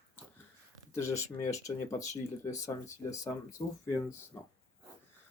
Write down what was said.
Też żeśmy jeszcze nie patrzyli, ile tu jest samic, ile samców, więc no.